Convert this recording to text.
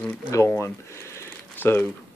gone. So.